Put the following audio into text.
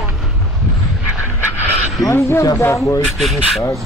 Ты сейчас находишься не так.